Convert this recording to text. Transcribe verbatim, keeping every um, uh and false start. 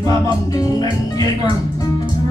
Ba bum.